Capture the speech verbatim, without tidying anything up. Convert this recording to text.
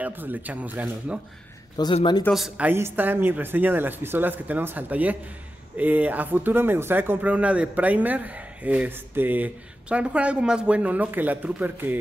Pues le echamos ganas, ¿no? Entonces, manitos, ahí está mi reseña de las pistolas que tenemos al taller. Eh, a futuro me gustaría comprar una de Primer. Este, pues a lo mejor algo más bueno, ¿no? Que la Trooper que...